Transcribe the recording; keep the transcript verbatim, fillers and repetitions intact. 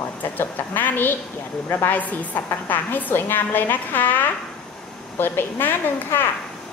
จะจบจากหน้านี้อย่าลืมระบายสีสัตว์ต่างๆให้สวยงามเลยนะคะ เปิดไปอีกหน้าหนึ่งค่ะ